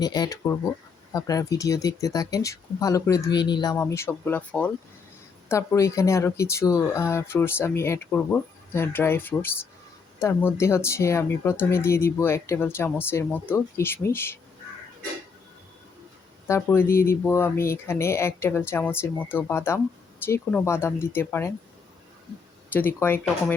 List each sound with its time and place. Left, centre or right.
0.0 s speech: centre
16.5 s speech: centre
22.7 s speech: centre